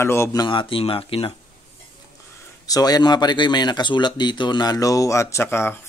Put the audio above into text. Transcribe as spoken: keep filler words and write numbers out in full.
Loob ng ating makina. So ayan mga parekoy, may nakasulat dito na low at saka